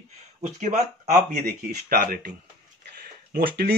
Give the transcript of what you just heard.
उसके बाद आप ये देखिए star rating, mostly.